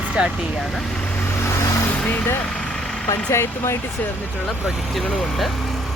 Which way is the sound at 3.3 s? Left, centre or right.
Left.